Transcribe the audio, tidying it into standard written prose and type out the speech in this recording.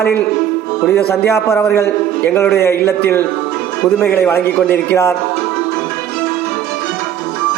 புனித சந்தியாப்பர் அவர்கள் எங்களுடைய இல்லத்தில் புதுமைகளை வழங்கிக் கொண்டிருக்கிறார்.